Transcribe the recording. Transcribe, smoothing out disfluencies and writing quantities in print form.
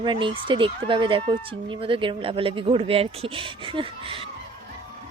তোমরা নেক্সটে দেখতে পাবে, দেখো চিংড়ির মতো কিরম লাফালাফি করবে আর কি।